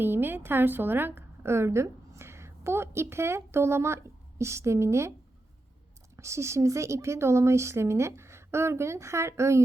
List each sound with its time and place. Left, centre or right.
0.0 s a woman's voice: right
6.1 s speech: right